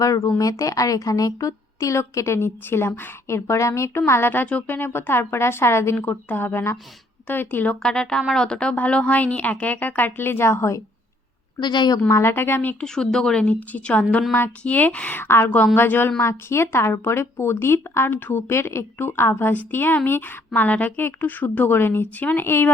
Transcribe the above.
রুমেতে, আর এখানে একটু তিলক কেটে নিচ্ছিলাম। এরপরে আমি একটু মালাটা চোপে নেব, তারপরে আর সারাদিন করতে হবে না। তো এই তিলক কাটাটা আমার অতটাও ভালো হয়নি, একা একা কাটলে যা হয়। তো যাই হোক, মালাটাকে আমি একটু শুদ্ধ করে নিচ্ছি চন্দন মাখিয়ে আর গঙ্গা জল মাখিয়ে, তারপরে প্রদীপ আর ধূপের একটু আভাস দিয়ে আমি মালাটাকে একটু শুদ্ধ করে নিচ্ছি। মানে।